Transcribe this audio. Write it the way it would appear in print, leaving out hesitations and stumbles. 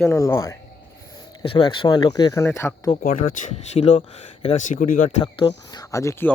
যেন নয়। এসব একসময় লোকে এখানে থাকতো, কোয়ার্টার ছিল, এখানে সিকিউরিটি গার্ড থাকতো। আজকে কি।